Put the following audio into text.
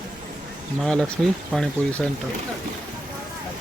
Mahalakshmi panipuri centre.